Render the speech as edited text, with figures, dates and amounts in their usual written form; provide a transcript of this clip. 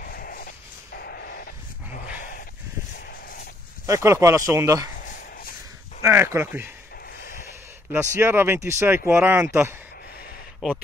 Allora, eccola qua la sonda, eccola qui, la Sierra 2640.